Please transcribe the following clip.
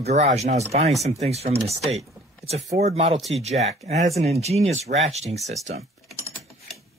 Garage and I was buying some things from an estate. It's a Ford Model T jack and it has an ingenious ratcheting system.